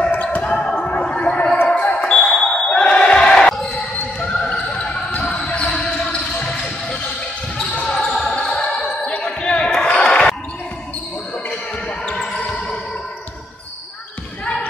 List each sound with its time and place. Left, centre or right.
0.1 s basketball bounce: left
0.5 s basketball bounce: centre
1.0 s a sound: centre
1.9 s basketball bounce: centre
12.1 s basketball bounce: centre
14.4 s basketball bounce: left